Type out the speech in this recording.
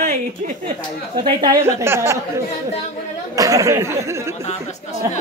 Patay tayo, patay tayo. Matatastas na.